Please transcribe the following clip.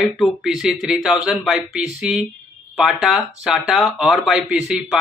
To PC 3000 by PC PATA SATA or by PC.